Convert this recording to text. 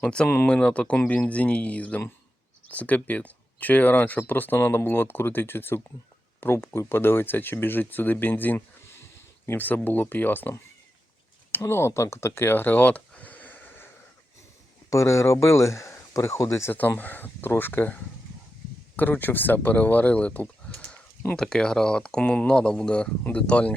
Оце ми на такому бензині їздимо. Це капець. Чи я раніше просто треба було відкрутити цю пробку і подивитися, чи біжить сюди бензин, і все було б ясно. Ну, а так, такий агрегат. Переробили, приходиться там трошки. Коротше, все переварили тут. Ну, такий агрегат. Кому треба буде детальніше.